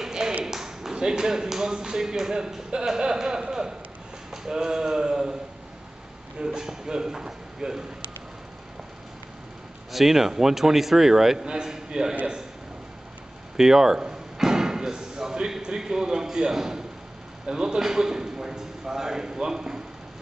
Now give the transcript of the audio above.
8. Shake hand. He wants to shake your hand. Good, good, good. Cena, 123, right? Nice PR, yes. PR. Yes. 3 kilogram PR. And what are you putting? 25. One.